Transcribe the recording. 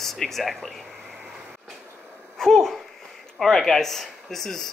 Exactly. Whew. All right, guys, this is